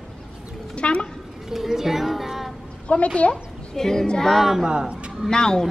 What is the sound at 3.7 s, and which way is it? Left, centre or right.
Speech, centre.